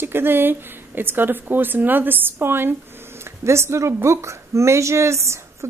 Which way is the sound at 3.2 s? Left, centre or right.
Right.